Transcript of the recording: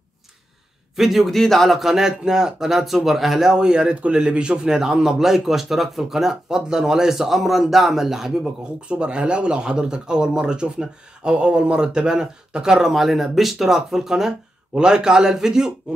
فيديو جديد على قناتنا، قناة سوبر أهلاوي. يا ريت كل اللي بيشوفنا يدعمنا ب like واشتراك في القناة فضلا وليس أمرا، دعما لحبيبك أخوك سوبر أهلاوي. لو حضرتك أول مرة تشوفنا أو أول مرة تتابعنا، تكرم علينا باشتراك في القناة و like على الفيديو.